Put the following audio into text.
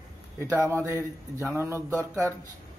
এটা আমাদের জানানোর দরকার।